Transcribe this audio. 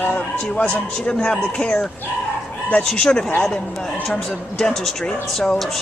She didn't have the care that she should have had in terms of dentistry. So.